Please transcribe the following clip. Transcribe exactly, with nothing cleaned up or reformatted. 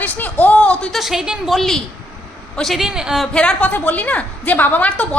ও তুই তো সেই দিন বললি, ওই সেদিন ফেরার পথে বললি না যে বাবা মার তো।